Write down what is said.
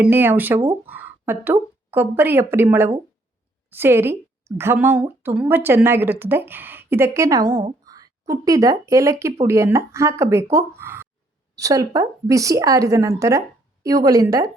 ಎಣ್ಣೆಯ ಅಂಶವು ಮತ್ತು ಕೊಬ್ಬರಿಯ ಪರಿಮಳವು ಸೇರಿ ಘಮವು ತುಂಬ ಚೆನ್ನಾಗಿರುತ್ತದೆ. ಇದಕ್ಕೆ ನಾವು ಕುಟ್ಟಿದ ಏಲಕ್ಕಿ ಪುಡಿಯನ್ನು ಹಾಕಬೇಕು. ಸ್ವಲ್ಪ ಬಿಸಿ ಆರಿದ ನಂತರ ಇವುಗಳಿಂದ.